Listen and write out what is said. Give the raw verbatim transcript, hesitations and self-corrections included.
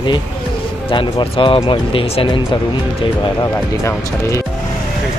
नि जानुपर्छ। मैले देखेको छैन नि त रुम, त्यही भएर भाइ लिन आउँछ अरे।